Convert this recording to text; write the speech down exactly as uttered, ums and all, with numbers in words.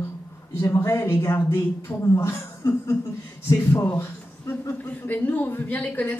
J'aimerais les garder pour moi. C'est fort. Mais nous, on veut bien les connaître.